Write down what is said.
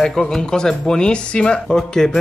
Con cose buonissime. Ok,